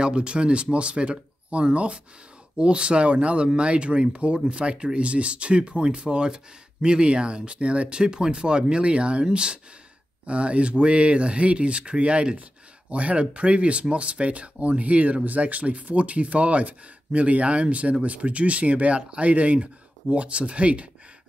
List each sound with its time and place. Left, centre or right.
0.0 s speech: centre